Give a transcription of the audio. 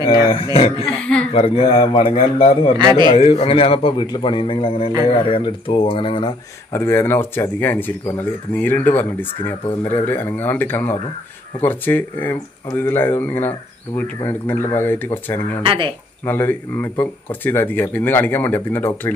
പറഞ്ഞ് മടങ്ങാനില്ലാന്ന് പറഞ്ഞാലും അത് അങ്ങനെയാണ്. അപ്പോൾ വീട്ടിൽ പണിയുണ്ടെങ്കിൽ അങ്ങനെയല്ലേ അറിയാണ്ട് എടുത്തു പോകും. അങ്ങനെ അങ്ങനെ അത് വേദന കുറച്ച് അധികമായി ശരിക്കും പറഞ്ഞാൽ. അപ്പം നീരുണ്ട് പറഞ്ഞു ഡിസ്കിന്. അപ്പോൾ അന്നേരം അവർ അനങ്ങാണ്ടിരിക്കണം എന്ന് പറഞ്ഞു. അപ്പോൾ കുറച്ച് അത് ഇതിലായതുകൊണ്ട് ഇങ്ങനെ വീട്ടിൽ പണിയെടുക്കുന്നതിൻ്റെ ഭാഗമായിട്ട് കുറച്ച് അനങ്ങിയോണ്ട് നല്ലൊരു ഇപ്പം കുറച്ച് ഇതധികമായി. അപ്പം ഇന്ന് കാണിക്കാൻ വേണ്ടി. അപ്പം ഇന്ന് ഡോക്ടർ.